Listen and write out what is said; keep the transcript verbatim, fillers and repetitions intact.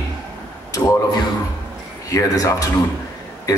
To all of you here this afternoon.